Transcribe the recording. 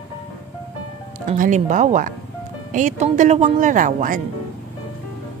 Ang halimbawa ay itong dalawang larawan.